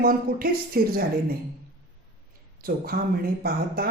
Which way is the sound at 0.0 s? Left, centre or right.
Right.